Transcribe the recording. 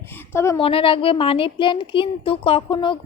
তবে মনে রাখবে, মানি প্ল্যান্ট কিন্তু কখনো